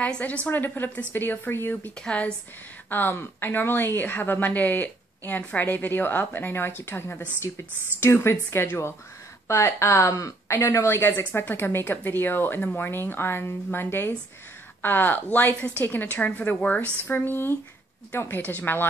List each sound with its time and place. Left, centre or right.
0.0 s a woman's voice: centre
2.0 s speech: centre
2.9 s a woman's voice: left